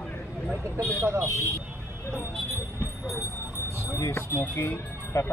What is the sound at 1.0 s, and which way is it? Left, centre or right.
Speech, right.